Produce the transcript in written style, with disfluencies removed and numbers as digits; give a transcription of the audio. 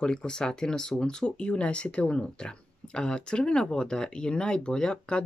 Koliko sati na suncu i unesite unutra. Crvena voda je najbolja kad